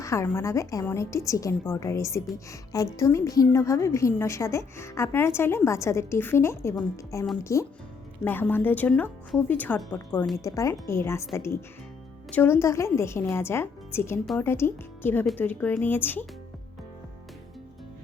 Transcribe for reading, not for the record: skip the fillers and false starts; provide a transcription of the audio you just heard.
হার মানাবে এমন একটি চিকেন পরোটা রেসিপি, একদমই ভিন্নভাবে ভিন্ন স্বাদে। আপনারা চাইলে বাচ্চাদের টিফিনে এবং এমনকি মেহমানদের জন্য খুবই ঝটপট করে নিতে পারেন এই রাস্তাটি। চলুন তাহলে দেখে নেওয়া যাক চিকেন পরোটাটি কীভাবে তৈরি করে নিয়েছি।